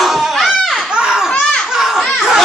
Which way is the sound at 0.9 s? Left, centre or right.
Centre.